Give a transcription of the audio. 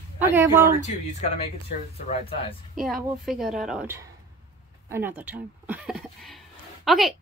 You can order two. You just got to make it sure it's the right size. Yeah, we'll figure that out another time. Okay.